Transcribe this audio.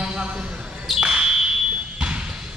Talk to.